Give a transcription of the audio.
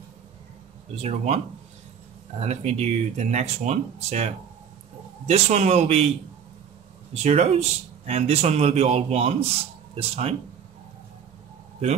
So 0, 1. Let me do the next one. So this one will be zeros and this one will be all ones this time. Boom.